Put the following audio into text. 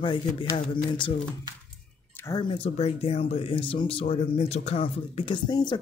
Somebody could be having mental, I heard mental breakdown, but in some sort of mental conflict because things are